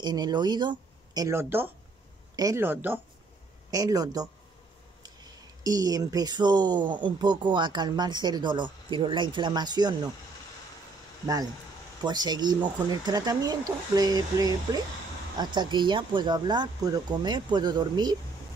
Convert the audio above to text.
En el oído, en los dos, en los dos, en los dos. Y empezó un poco a calmarse el dolor, pero la inflamación no. Vale, pues seguimos con el tratamiento, ple, ple, ple, hasta que ya puedo hablar, puedo comer, puedo dormir.